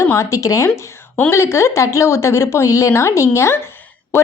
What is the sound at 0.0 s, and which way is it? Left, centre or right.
Speech, left.